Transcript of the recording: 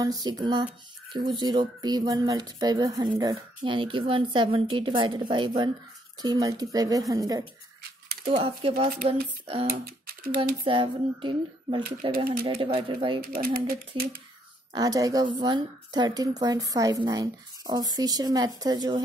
Sigma Q0 P1 multiply by 100, यानी कि 170 divided by 13 multiply by 100। तो आपके पास 117 multiply by 100 divided by 103 आ जाएगा 113.59। और फिशर मेथड जो।